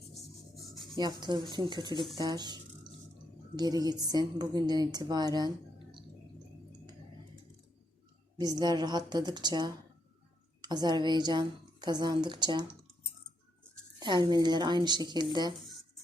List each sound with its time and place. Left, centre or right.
0.1 s rub: centre
0.9 s a woman's voice: centre
2.1 s drip: centre
3.5 s a woman's voice: centre
8.4 s a woman's voice: centre
14.0 s a woman's voice: centre